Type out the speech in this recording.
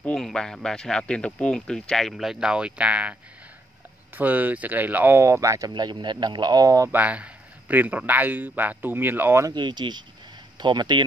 ពួងបាទបាទឈ្នះទានទាំងពួងគឺចែករំលែកដោយការធ្វើសេចក្តីល្អបាទចម្លែកចំណេះដឹងល្អបាទព្រានប្រដៅបាទទូមានល្អហ្នឹងគឺជាធម្មទាន។